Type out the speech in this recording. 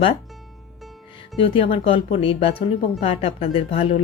যদি আমার গল্প নির্বাচন এবং পাঠ আপনাদের ভালো।